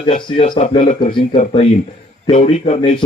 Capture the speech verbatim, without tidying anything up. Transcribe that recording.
जास्तीत जास्त आपल्याला क्रशिंग करता येईल तेवढी करण्याची.